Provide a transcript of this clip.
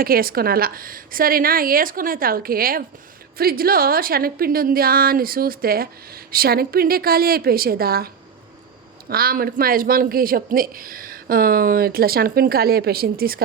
వేసుకొనాల, సరేనా? వేసుకునే తలకి ఫ్రిడ్జ్లో శనగపిండి ఉందా అని చూస్తే శనగపిండి ఖాళీ అయిపోయేసేదా. మనకి మా యజమానికి చెప్తుంది, ఇట్లా శనగపిండి ఖాళీ అయిపోయింది తీసుకు.